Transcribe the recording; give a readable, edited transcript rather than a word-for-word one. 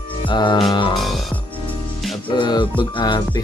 Apa.